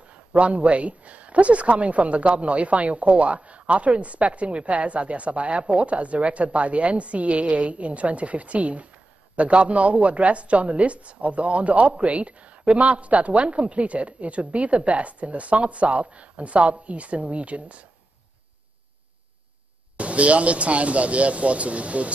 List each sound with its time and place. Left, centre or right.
0.1 s speech: right
20.0 s speech: right